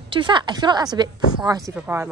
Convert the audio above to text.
To be fair, I feel like that's a bit pricey for Primark.